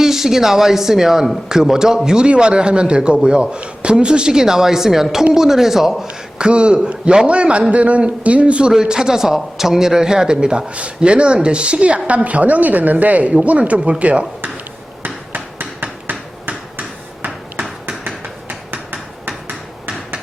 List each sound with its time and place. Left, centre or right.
0.0 s a woman's voice: centre
6.1 s a man's voice: right
15.0 s hammer: right
17.2 s a sound: right